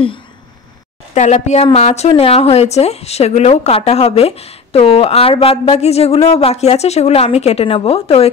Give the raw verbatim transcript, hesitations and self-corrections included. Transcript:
Tilapia মাছও নেওয়া হয়েছে, সেগুলোও কাটা হবে। তো আর বাদ বাকি যেগুলো বাকি আছে সেগুলো আমি কেটে নেব। তো।